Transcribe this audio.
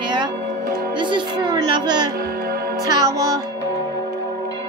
Here. This is for another tower.